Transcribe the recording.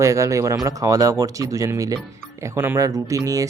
হয়ে গেল, এবার আমরা খাওয়া দাওয়া করছি দুজন মিলে। এখন আমরা রুটি নিয়ে।